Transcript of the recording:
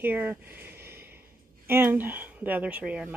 Here, and the other three are in my